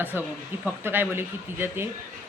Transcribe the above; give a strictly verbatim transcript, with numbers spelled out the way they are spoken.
असं म्हणून ती फक्त काय बोलली की तिचं ते.